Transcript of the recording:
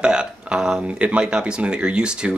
Bad. It might not be something that you're used to.